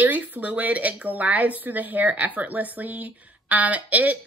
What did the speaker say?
Very fluid. It glides through the hair effortlessly. It